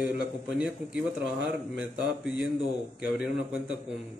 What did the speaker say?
La compañía con que iba a trabajar me estaba pidiendo que abriera una cuenta con